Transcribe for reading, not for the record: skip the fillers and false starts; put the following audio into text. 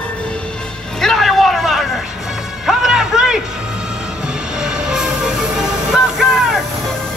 Get on your water monitors! Cover that breach! Looker!